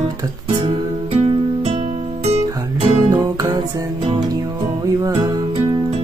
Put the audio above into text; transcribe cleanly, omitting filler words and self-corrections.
二つ、春の風の匂いは。